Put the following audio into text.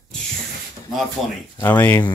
Not funny. I mean,